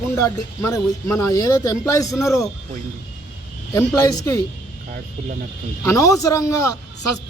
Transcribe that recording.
మన ఏదైతే ఎంప్లాయీస్ ఉన్నారో ఎంప్లాయీస్కి అనవసరంగా.